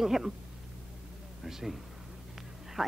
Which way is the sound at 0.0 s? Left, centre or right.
Centre.